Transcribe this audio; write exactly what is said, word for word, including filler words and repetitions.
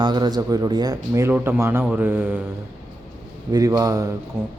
நாகராஜா கோயிலுடைய மேலோட்டமான ஒரு விரிவாக இருக்கும்.